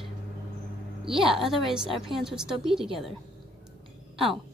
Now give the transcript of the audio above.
Yeah, otherwise our parents would still be together. Oh.